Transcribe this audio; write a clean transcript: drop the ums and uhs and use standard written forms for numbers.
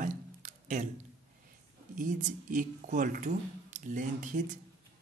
L is equal to length is.